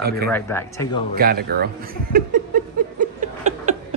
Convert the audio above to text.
I'll be right back. Take over. Got it, girl.